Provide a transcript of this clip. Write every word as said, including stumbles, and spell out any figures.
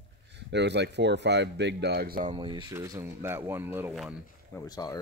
There was like four or five big dogs on leashes and that one little one that we saw earlier.